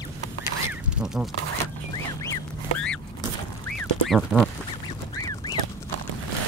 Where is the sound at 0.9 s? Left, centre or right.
Centre.